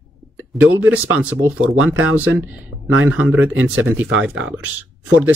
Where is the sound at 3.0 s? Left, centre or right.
Centre.